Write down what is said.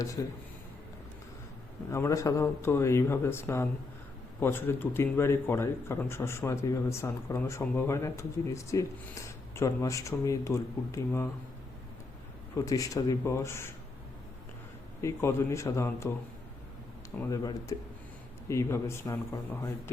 আছে। আমরা সাধারণত এইভাবে স্নান বছরে দু তিনবারই করাই, কারণ সবসময় তো এইভাবে স্নান করানো সম্ভব হয় না এত জিনিস দিয়ে। জন্মাষ্টমী, দোল পূর্ণিমা, প্রতিষ্ঠা দিবস, এই কদিনই সাধারণত আমাদের বাড়িতে এইভাবে স্নান করানো হয়।